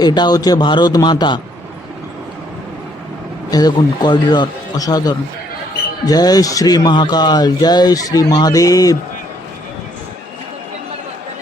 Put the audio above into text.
এটা হচ্ছে ভারত মাতা। এ দেখুন করিডোর অসাধারণ। জয় শ্রী মহাকাল, জয় শ্রী মহাদেব।